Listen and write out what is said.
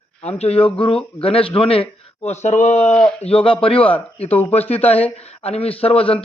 आमचे योगगुरू गणेश ढोणे व सर्व योगा परिवार इथं उपस्थित आहे आणि मी सर्व जनते.